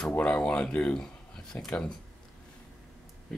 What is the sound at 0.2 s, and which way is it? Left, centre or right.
Speech, centre.